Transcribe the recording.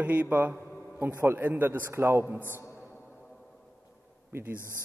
Urheber und Vollender des Glaubens, wie dieses